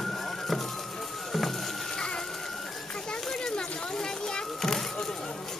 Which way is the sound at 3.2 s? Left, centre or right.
Centre.